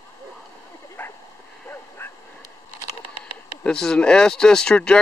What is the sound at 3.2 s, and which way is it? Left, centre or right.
Speech, centre.